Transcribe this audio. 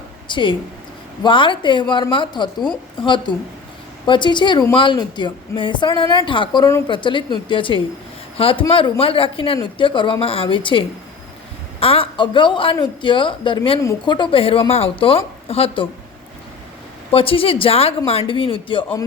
છે. વાર તહેવારમાં થતું હતું. પછી છે રૂમાલ નૃત્ય. મહેસાણાના ઠાકોરોનું પ્રચલિત નૃત્ય છે. હાથમાં રૂમાલ રાખીને આ નૃત્ય કરવામાં આવે છે. આ અગાઉ આ નૃત્ય દરમિયાન મુખોટો પહેરવામાં આવતો હતો. પછી છે જાગ માંડવી નૃત્ય.